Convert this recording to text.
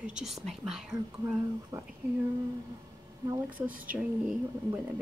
Just make my hair grow right here. And I look so stringy with a